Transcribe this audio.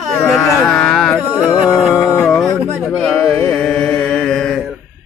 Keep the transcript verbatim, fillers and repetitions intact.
Batun.